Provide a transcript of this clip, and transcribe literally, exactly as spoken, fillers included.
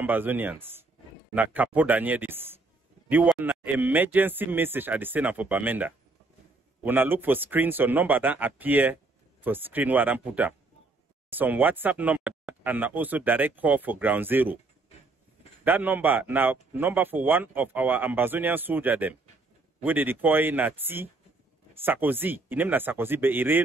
Ambazonians, na Capo Daniel this. This one na emergency message at the center for Bamenda. When I look for screen, so number that appear for screen where I put up. Some WhatsApp number and also direct call for Ground Zero. That number now number for one of our Ambazonian soldier them, where they call na T Sarkozy. He name na Sarkozy, but he.